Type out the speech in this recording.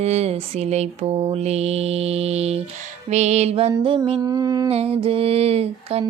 சிலை போலே. வேல் வந்து மின்னுது கண்.